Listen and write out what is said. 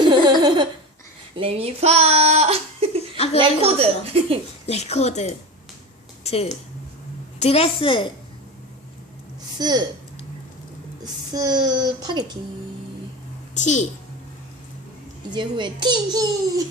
레미파. 아, 그거 레코드. 레코드. 드. 드레스. 스파게티. 티. 이제 후에 티히.